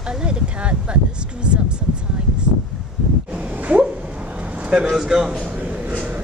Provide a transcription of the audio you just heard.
I like the cat, but it screws up sometimes. Hey man, how's it going?